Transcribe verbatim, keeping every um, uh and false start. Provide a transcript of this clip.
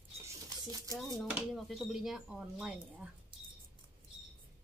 Sikano ini waktu itu belinya online ya.